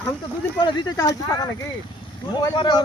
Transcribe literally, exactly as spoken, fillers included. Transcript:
আমি তো দুদিন পরে দিতে চাইছি টাকা নাকি? মোবাইল।